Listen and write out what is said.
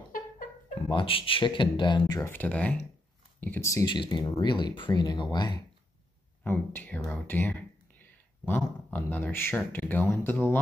Much chicken dandruff today. You could see she's been really preening away. Oh dear, oh dear. Well, another shirt to go into the